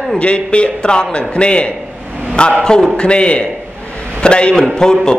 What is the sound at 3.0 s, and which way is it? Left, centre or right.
Speech, left.